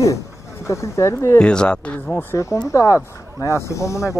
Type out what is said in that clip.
Fica a critério deles. Exato. Eles vão ser convidados, né? Assim como o negócio.